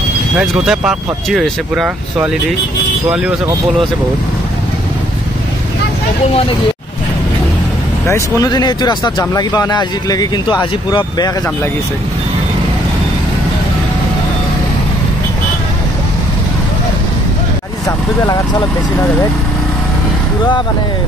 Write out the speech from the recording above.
Guys, গোটেই park ভৰ্তি হৈছে পুৰা ছোৱালী দি, ছোৱালীও আছে, কপলো আছে বহুত। গাইজ, কোনোদিনে এইটো ৰাস্তাত জাম লাগি পোৱা নাই আজিলৈকে, কিন্তু আজি পুৰা বেয়াকৈ জাম লাগিছে। আজি জামটো যে লাগাতছে অলপ বেছি নহয়, পুৰা মানে।